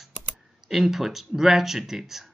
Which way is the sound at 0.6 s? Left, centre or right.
Centre.